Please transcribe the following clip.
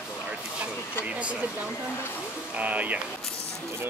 Artichoke pizza. Is it downtown Berkeley? Yeah.